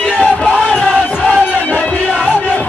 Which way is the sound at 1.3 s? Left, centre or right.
Left.